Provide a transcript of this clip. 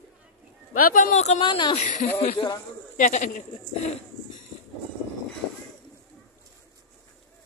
Bapak mau kemana? Oh, jalan dulu. Jalan dulu.